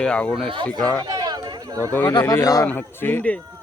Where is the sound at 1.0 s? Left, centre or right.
Right.